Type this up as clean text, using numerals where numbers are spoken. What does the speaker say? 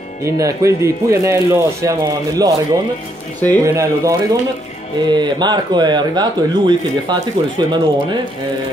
In quel di Puianello siamo nell'Oregon, Sì. Puianello d'Oregon, e Marco è arrivato, è lui che li ha fatti con le sue manone.